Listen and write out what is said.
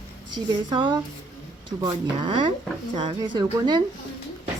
집에서 두 번이야. 자, 그래서 요거는.